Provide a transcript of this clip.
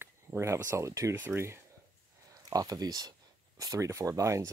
We're gonna have a solid 2 to 3 off of these 3 to 4 vines.